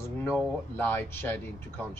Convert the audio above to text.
No light shed into consciousness.